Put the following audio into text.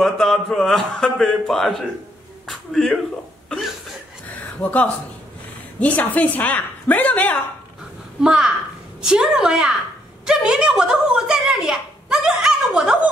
我当初还没把事处理好。我告诉你，你想分钱呀，门都没有。妈，凭什么呀？这明明我的户口在这里，那就按照我的户。